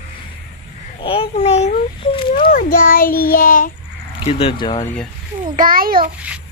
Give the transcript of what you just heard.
एक मेरी जा रही है। किधर जा रही है? गायो।